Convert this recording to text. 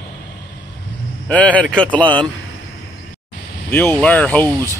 I had to cut the line. The old air hose.